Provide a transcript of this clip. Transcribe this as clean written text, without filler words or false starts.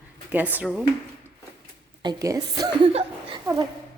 Guest room, I guess. Aray.